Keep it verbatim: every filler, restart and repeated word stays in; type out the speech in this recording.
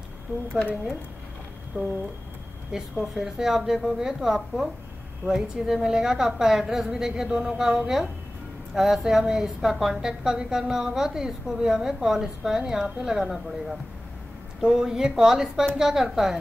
To करेंगे तो इसको फिर से आप देखोगे तो आपको वही चीज़ें मिलेगा कि आपका एड्रेस भी देखिए दोनों का हो गया। ऐसे हमें इसका कांटेक्ट का भी करना होगा तो इसको भी हमें कॉल स्पैन यहाँ पे लगाना पड़ेगा। तो ये कॉल स्पैन क्या करता है?